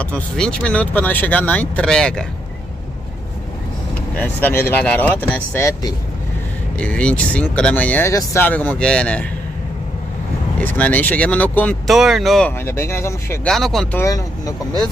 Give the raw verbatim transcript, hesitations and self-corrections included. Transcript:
Faltam uns vinte minutos para nós chegar na entrega. A gente tá meio devagarote, né? sete e vinte e cinco da manhã, já sabe como que é, né? Isso que nós nem chegamos no contorno. Ainda bem que nós vamos chegar no contorno no começo.